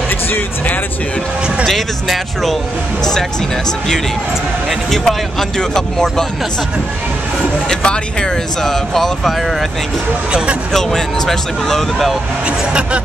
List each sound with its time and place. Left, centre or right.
1.7 s speech: centre
4.6 s speech: centre
7.8 s speech: centre
8.6 s speech: centre
10.7 s speech: centre
12.4 s speech: right